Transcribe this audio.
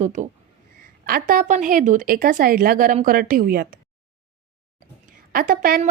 होतो. आता आपण हे दूध एका साईडला गरम करत ठेवूयात. आता पॅन.